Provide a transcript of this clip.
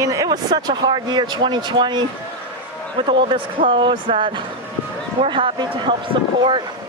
It was such a hard year, 2020, with all this closed, that we're happy to help support.